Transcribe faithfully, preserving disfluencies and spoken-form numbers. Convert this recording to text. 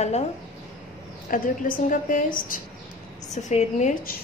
अदरक लहसुन का पेस्ट, सफ़ेद मिर्च।